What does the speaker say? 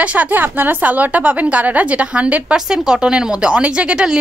সাথে আপনারা সালোয়ারটা পাবেন গারারা, যেটা 100% কটনের মধ্যে। অনেক জায়গায় এটা।